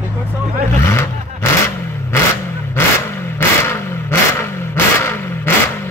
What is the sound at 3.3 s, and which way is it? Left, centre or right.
Vehicle, left.